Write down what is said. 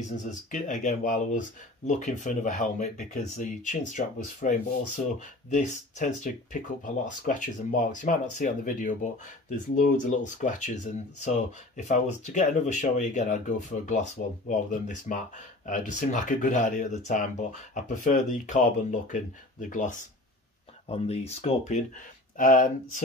Reasons as again while I was looking for another helmet, because the chin strap was framed, but also this tends to pick up a lot of scratches and marks. You might not see it on the video, but there's loads of little scratches, and so if I was to get another Shoei again, I'd go for a gloss one rather than this matte. It just seemed like a good idea at the time, but I prefer the carbon look and the gloss on the Scorpion. So